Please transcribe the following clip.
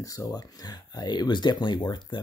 So it was definitely worth